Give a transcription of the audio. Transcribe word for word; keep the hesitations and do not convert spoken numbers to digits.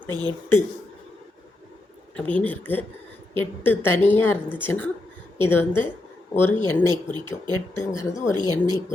இப்போ எட்டு அப்படின்னு இருக்குது. எட்டு தனியாக இருந்துச்சுன்னா இது வந்து ஒரு எண்ணை குறிக்கும். எட்டுங்கிறது ஒரு எண்ணை குறிக்கும்.